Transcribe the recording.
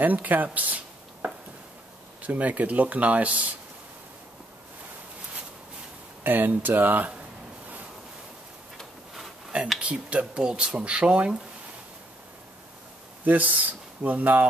End caps to make it look nice and keep the bolts from showing. This will now